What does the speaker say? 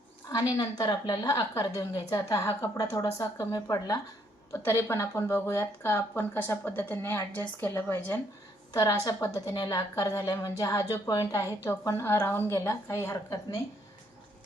आणि नंतर आपल्याला आकार देऊन घ्यायचा. आता हा कपडा थोडासा कमी पडला तरी पण आपण बघूयात का आपण कशा पद्धतीने ॲडजस्ट केलं पाहिजे. तर अशा पद्धतीने याला आकार झाला, म्हणजे हा जो पॉईंट आहे तो पण राहून गेला, काही हरकत नाही.